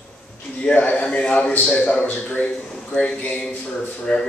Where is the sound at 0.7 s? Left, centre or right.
Left.